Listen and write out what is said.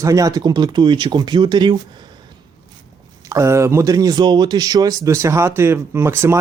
Зганяти комплектуючі комп'ютерів, модернізовувати щось, досягати максимального.